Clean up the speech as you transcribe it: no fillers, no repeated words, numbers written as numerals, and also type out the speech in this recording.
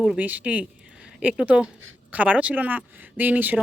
বৃষ্টি, একটু তো খাবারও ছিল না, দিইনি সেরকম।